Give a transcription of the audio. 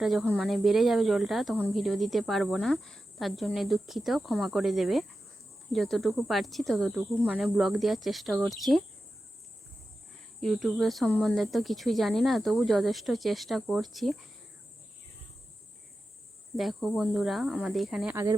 যখন মানে বেড়ে যাবে জলটা, তখন ভিডিও দিতে পারবো না, তার জন্যে দুঃখিত, ক্ষমা করে দেবে। যতটুকু পারছি ততটুকু মানে ব্লগ দেওয়ার চেষ্টা করছি। ইউটিউবের সম্বন্ধে তো কিছুই জানি না, তবু যথেষ্ট চেষ্টা করছি। দেখো বন্ধুরা, আমাদের এখানে আগের।